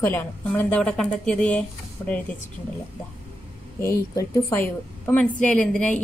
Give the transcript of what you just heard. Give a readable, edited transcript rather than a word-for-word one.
ഈക്വലാണ്. നമ്മളെന്താ ഇവിടെ കണ്ടെത്തിയത്? എ ഇവിടെ എഴുതി വെച്ചിട്ടുണ്ടല്ലോ, ഇതാ A equal to 5. അപ്പം മനസ്സിലായില്ലേ എന്തിനാ?